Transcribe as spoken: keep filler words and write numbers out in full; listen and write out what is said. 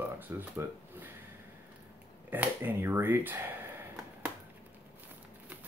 Boxes, but at any rate,